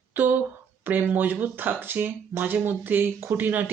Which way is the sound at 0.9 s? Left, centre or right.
Right.